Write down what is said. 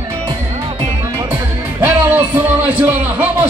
Helal olsun anacılara.